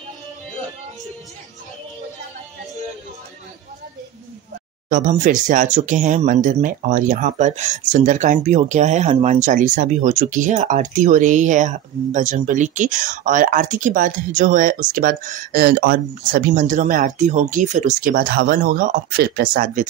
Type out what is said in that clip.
तो अब हम फिर से आ चुके हैं मंदिर में और यहाँ पर सुंदरकांड भी हो गया है, हनुमान चालीसा भी हो चुकी है, आरती हो रही है बजरंगबली की। और आरती के बाद जो है उसके बाद और सभी मंदिरों में आरती होगी, फिर उसके बाद हवन होगा और फिर प्रसाद वितरण।